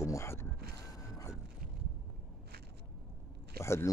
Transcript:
واحد.